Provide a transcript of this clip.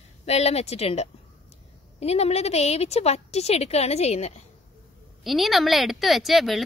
വെള്ളം വെച്ചിട്ടുണ്ട്. ഇനി നമ്മളിത് വേവിച്ച് വറ്റിച്ചെടുക്കുകയാണ് ചെയ്യുന്നത്. ഇനി നമ്മൾ എടുത്തു വെച്ച്